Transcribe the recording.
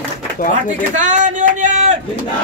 तो भारतीय किसान यूनियन।